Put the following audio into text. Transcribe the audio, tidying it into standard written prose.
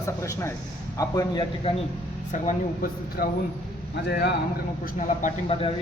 असा प्रश्न आहे. आपण या ठिकाणी सर्वांनी उपस्थित राहून माझ्या या आमरण उपोषणाला पाठिंबा द्यावे.